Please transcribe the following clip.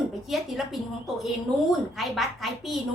ไปเชียร์ศิลปินของตัวเองนู่นขายบัตรขายปี้น